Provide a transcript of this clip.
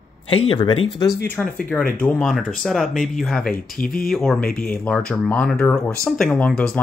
Hey everybody, for those of you trying to figure out a dual monitor setup, maybe you have a TV or maybe a larger monitor or something along those lines.